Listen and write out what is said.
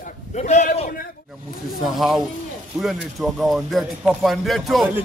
Na msisahau huyo anaitwa Ondeto, Papa Ndeto.